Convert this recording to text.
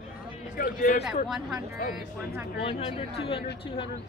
Let's go, Jim. That 100, 100, 100, 200, 200.